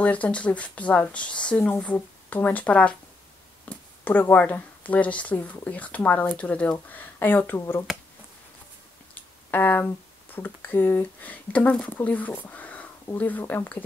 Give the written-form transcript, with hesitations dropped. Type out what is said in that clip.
Ler tantos livros pesados, se não vou pelo menos parar por agora de ler este livro e retomar a leitura dele em outubro. E também porque o livro é um bocadinho.